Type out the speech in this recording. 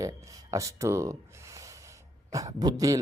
ಅಷ್ಟು ಬುದ್ಧಿ.